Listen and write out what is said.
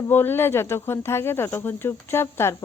বললে যতক্ষণ থাকে ততক্ষণ চুপচাপ, তারপর।